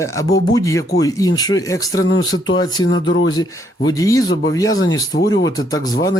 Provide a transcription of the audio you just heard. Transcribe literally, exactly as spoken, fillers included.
Або будь-якої іншої екстреної ситуації на дорозі водії зобов'язані створювати так званий.